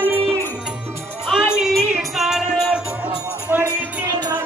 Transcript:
आली काळ परिते.